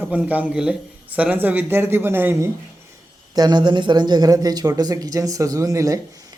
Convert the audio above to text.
पण काम केलं आहे. सरांचा विद्यार्थी पण आहे मी. त्या नात्याने सरांच्या घरात हे छोटंसं किचन सजवून दिलं आहे.